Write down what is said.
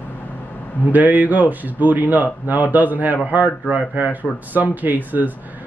There you go, she's booting up. Now it doesn't have a hard drive password. In some cases,